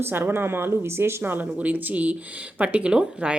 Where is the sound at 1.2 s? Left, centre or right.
Right; by 3.3 s centre.